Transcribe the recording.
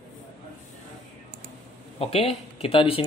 Oke, kita di sini.